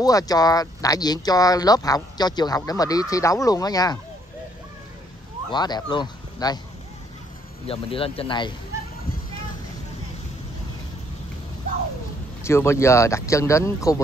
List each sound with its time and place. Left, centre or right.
0.0 s speech: centre
5.5 s speech: centre
7.6 s speech: centre
12.4 s speech: centre